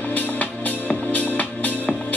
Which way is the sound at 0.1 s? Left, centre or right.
Left.